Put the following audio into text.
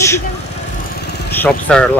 Shops are